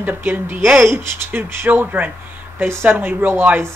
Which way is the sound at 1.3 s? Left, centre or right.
Right.